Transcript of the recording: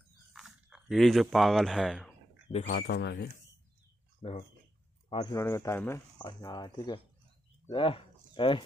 ये जो पागल है दिखाता हूँ मैं अभी, देखो हाथ हिलाने का टाइम है, हाथ हिला रहा है, ठीक है। ए।